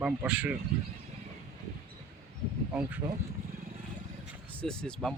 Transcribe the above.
বাম পাশের অংশ, চেসিস বাম।